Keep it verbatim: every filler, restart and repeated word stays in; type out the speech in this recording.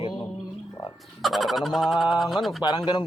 Para ka namang ano, parang ganun.